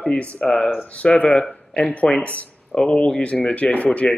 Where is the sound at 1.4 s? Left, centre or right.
Centre.